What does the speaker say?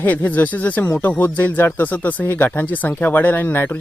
हे जसे जसे मोठं होत जाईल झाड, तसं तसं हे गाठांची संख्या वाढेल आणि नायट्रोजन.